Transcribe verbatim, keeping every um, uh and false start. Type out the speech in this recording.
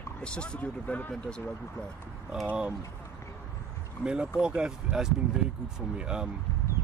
Assisted your development as a rugby player? Um, Menlo Park have, has been very good for me. Um,